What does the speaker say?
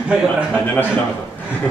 No hay otra. Mañana será mejor.